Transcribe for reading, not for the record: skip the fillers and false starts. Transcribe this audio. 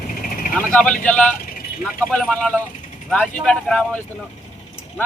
అనకాపల్లి జిల్లా నక్కపల్లి మండలం రాజీపేట గ్రామం ఇస్తున్నాం.